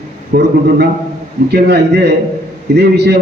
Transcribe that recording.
కోరుకుంటున్నా. ముఖ్యంగా ఇదే విషయం.